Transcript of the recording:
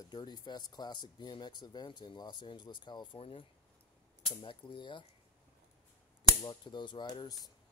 Dirtyfest Classic BMX event in Los Angeles, California, Temecula. Good luck to those riders.